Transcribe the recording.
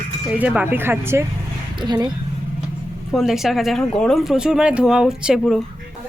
এই যে বাপি খাচ্ছে এখানে, ফোন দেখছে আর খাচ্ছে। এখন গরম প্রচুর, মানে ধোঁয়া উঠছে পুরো।